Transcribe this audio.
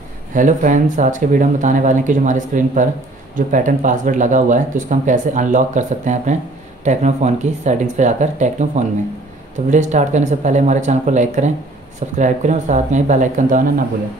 Hello friends, आज के video में बताने वाले हैं कि जो हमारी स्क्रीन पर जो पैटर्न पासवर्ड लगा हुआ है तो उसको हम कैसे अनलॉक कर सकते हैं अपने टेक्नो फ़ोन की सेटिंग्स पे जाकर टेक्नो फ़ोन में। तो वीडियो स्टार्ट करने से पहले हमारे चैनल को लाइक करें, सब्सक्राइब करें और साथ में ही बेल आइकन दबाना ना भूलें।